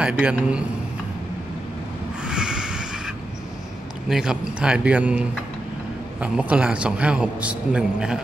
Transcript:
ถ่ายเดือน นี่ครับถ่ายเดือน มกราคม 2561นะฮะ